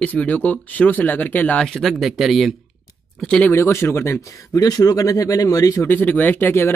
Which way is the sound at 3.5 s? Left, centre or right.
Left.